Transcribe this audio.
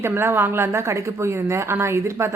ஐட்டம்லாம் வாங்கலாம் தான் கடைக்கு போயிருந்தேன். ஆனால் எதிர்பார்த்த